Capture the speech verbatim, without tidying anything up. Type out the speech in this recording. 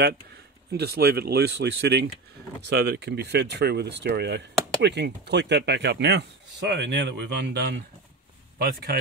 That and just leave it loosely sitting so that it can be fed through with a stereo. We can click that back up now. So now that we've undone both cables,